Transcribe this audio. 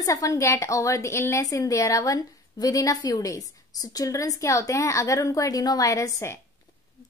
Often get over the illness in their own within a few days. So childrens क्या होते हैं, अगर उनको एडिनोवायरस है।